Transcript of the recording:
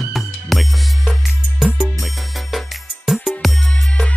Mix. Mix. Mix.